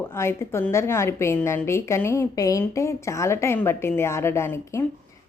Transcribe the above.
అయితే తొందరగా ఆరిపోయిందండి, కానీ పెయింటే చాలా టైం పట్టింది ఆరడానికి.